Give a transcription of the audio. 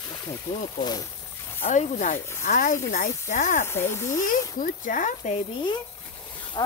오케이, good boy. 아이고, nice job, baby. Good job, baby.